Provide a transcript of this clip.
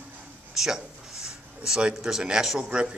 It's like there's a natural grip.